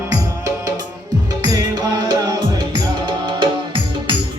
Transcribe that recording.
దేవా రావయ్యా.